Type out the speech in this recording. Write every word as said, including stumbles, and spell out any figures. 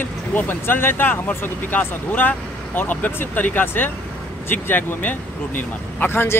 वो अपन चल जाता, हमर सबके विकास अधूरा और अविकसित तरीका से जिग जैग में रोड निर्माण। अखन जे।